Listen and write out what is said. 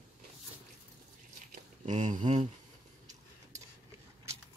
Mm-hmm.